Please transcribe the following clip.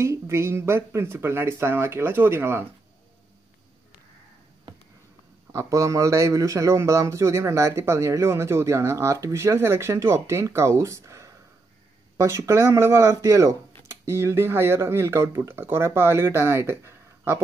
Weinberg പ്രിൻസിപ്പളിനെ അടിസ്ഥാനമാക്കിയുള്ള ചോദ്യങ്ങളാണ്. അപ്പോൾ നമ്മളുടെ എവല്യൂഷനിലെ ഒമ്പതാമത്തെ ചോദ്യം 2017 വന്ന ചോദ്യമാണ്. Artificial selection to obtain cows. പശുക്കളെ നമ്മൾ വളർത്തിയല്ലോ, yielding higher milk output, കുറേ പാല് കിട്ടാനായിട്ട്. അപ്പോൾ